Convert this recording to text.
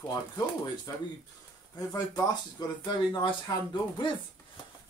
Quite cool. It's very, very robust. It's got a very nice handle with